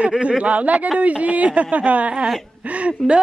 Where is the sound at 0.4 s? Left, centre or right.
Right.